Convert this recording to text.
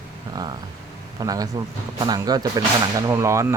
ผนังก็จะเป็นผนังกันความร้อน